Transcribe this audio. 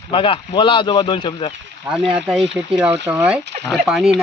बघा, बोला आजोबा दोन शब्द. आम्ही आता ही शेती लावतो आहे, ते पाणी.